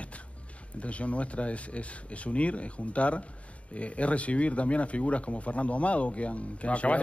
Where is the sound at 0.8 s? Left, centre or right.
Left.